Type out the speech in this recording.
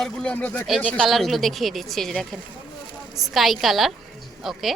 আমরা এই যে কালারগুলো দেখিয়ে দিচ্ছি, এই যে দেখেন স্কাই কালার, ওকে।